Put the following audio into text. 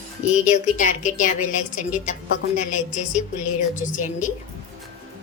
వీడియోకి target 50 likes అండి. తప్పకుండా లైక్ చేసి ఫుల్ వీడియో చూసేయండి.